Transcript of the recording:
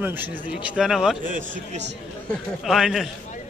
Görmemişsinizdir. İki tane var. Evet, sürpriz. Aynen.